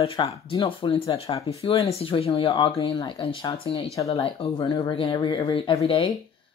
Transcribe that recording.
A trap. Do not fall into that trap. If you're in a situation where you're arguing like and shouting at each other like over and over again every day,